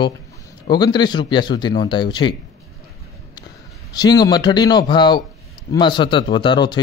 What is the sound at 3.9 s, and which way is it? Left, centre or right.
A man's voice, centre.